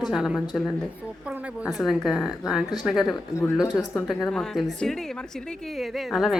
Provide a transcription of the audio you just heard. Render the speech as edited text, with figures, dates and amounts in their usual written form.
చాలా మంచోళ్ళండి. అసలు ఇంకా రామకృష్ణ గారి గుడిలో చూస్తుంటాం కదా, మాకు తెలుసు. అలా.